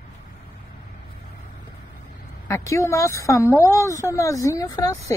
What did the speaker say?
Aqui o nosso famoso nozinho francês.